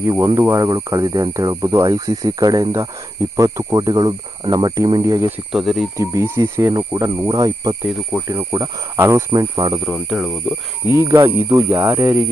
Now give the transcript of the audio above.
ಒಂದು ವಾರಗಳು ಕಳೆದಿದೆ ಅಂತ ಹೇಳ್ಬೋದು. ICC ಕಡೆಯಿಂದ 20 ಕೋಟಿಗಳು ನಮ್ಮ ಟೀಮ್ ಇಂಡಿಯಾಗೆ ಸಿಕ್ತು. ಅದೇ ರೀತಿ BCCIನೂ ಕೂಡ 125 ಕೋಟಿನೂ ಕೂಡ ಅನೌನ್ಸ್ಮೆಂಟ್ ಮಾಡಿದ್ರು ಅಂತ ಹೇಳ್ಬೋದು. ಈಗ ಇದು ಯಾರ್ಯಾರಿಗೆ.